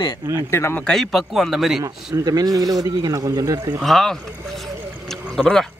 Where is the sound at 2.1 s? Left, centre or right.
Right.